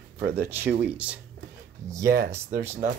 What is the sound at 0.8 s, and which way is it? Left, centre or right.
Speech, centre.